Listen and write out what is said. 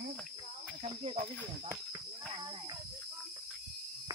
Ở trong kia có cái gì hả con? Nhà như này.